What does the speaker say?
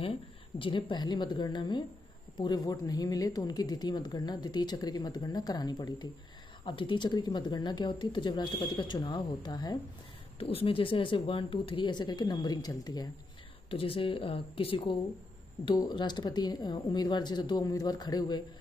हैं जिन्हें पहली मतगणना में पूरे वोट नहीं मिले तो उनकी द्वितीय मतगणना, द्वितीय चक्र की मतगणना करानी पड़ी थी। अब द्वितीय चक्र की मतगणना क्या होती है, तो जब राष्ट्रपति का चुनाव होता है तो उसमें जैसे ऐसे 1 2 3 ऐसे करके नंबरिंग चलती है। तो जैसे किसी को दो राष्ट्रपति उम्मीदवार, जैसे दो उम्मीदवार खड़े हुए।